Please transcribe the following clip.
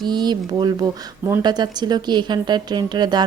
কি বলবো, মনটা চাচ্ছিল কি এখানটায় ট্রেনটা দাঁড়।